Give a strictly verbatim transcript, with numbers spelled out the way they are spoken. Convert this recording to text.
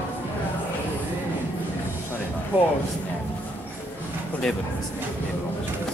おしゃれなですね。これレブロンですね。レブロン。